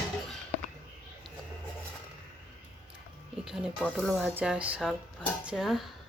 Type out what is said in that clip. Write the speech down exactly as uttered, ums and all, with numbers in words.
এখানে পটল ভাজা, শাক ভাজা।